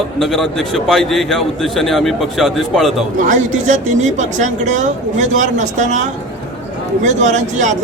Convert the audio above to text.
नगराध्यक्ष पाहिजे ह्या उद्देशाने आम्ही पक्ष आदेश पाळत आहोत. महायुतीच्या तिन्ही पक्षांकडे उमेदवार नसताना उमेदवारांची.